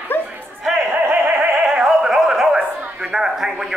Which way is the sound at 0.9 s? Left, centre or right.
Right.